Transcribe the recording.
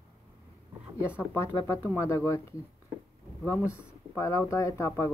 E essa parte vai para a tomada agora aqui. Vamos para outra etapa agora.